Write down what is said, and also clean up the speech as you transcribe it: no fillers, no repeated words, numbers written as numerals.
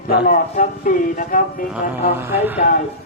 ตลอดทั้งปีนะครับ มีเงินทองใช้จ่าย